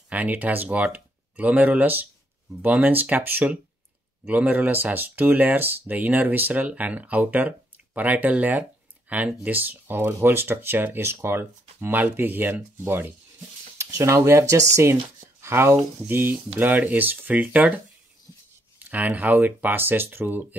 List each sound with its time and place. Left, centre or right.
0.1 s speech: right
18.8 s speech: centre